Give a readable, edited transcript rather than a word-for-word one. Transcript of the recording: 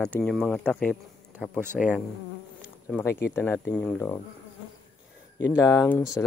Natin yung mga takip. Tapos ayan. So makikita natin yung loob. Yun lang.